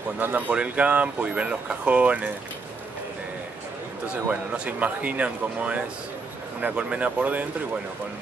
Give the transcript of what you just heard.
Cuando andan por el campo y ven los cajones, entonces bueno, no se imaginan cómo es una colmena por dentro y bueno, con